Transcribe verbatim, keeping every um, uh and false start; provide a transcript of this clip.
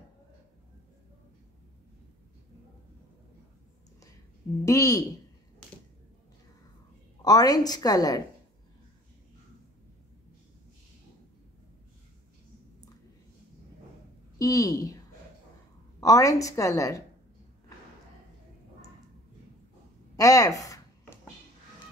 D, orange color. E, orange color. F.